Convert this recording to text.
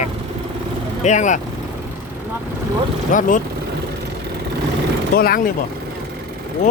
แพงล่ะ น็อตหลุด น็อตหลุด ตัวหลังนี่บ่ โอ